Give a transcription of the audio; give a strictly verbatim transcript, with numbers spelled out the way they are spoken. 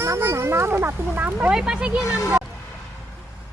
নামে না, নামে না, তুমি নামবে। ওই পাশে গিয়ে নামবো।